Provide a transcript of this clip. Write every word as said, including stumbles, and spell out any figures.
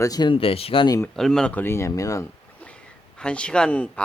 가르치는데 시간이 얼마나 걸리냐면은 한 시간 반.